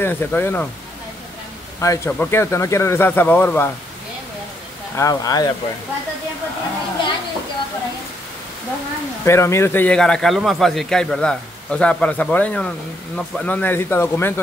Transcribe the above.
Todavía no. Ha hecho. ¿Por qué usted no quiere regresar a Salvador, va? Bien, voy a regresar. Ah, vaya pues. ¿Cuánto tiempo tiene aquí? ¿Qué años que va por allá? 2 años. Pero mire usted, llegar acá es lo más fácil que hay, ¿verdad? O sea, para el salvadoreño no necesita documentos.